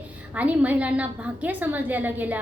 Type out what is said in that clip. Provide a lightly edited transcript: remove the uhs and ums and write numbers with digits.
आणि महिलांना भाग्य समजलेलं गेलं.